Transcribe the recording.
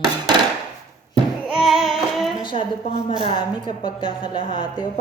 Masyado pa nga marami kapag kakalahati. O.